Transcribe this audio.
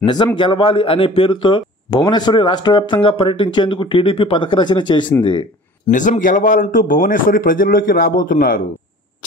నిజం గెలవాలి అనే పేరుతో భువనేశ్వరి రాష్ట్ర వ్యాప్తంగా పర్యటించేందుకు టీడీపీ పథకరచన చేసింది. నిజం గెలవాలంటూ భువనేశ్వరి ప్రజల్లోకి రాబోతున్నారు.